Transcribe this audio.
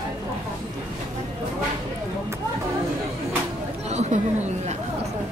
Oh,